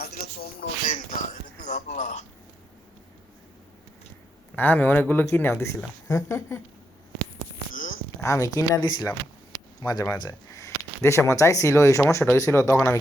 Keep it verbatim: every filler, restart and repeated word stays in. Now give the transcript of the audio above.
দিলে তো অন্য দেন না, এটা তো ঝামেলা। আমি অনেকগুলো কিনেও দিছিলাম। হুম? আমি কিনা দিছিলাম মাঝে মাঝে। দেশে আমার চাইছিল, এই সমস্যাটা হয়েছিল তখন আমি।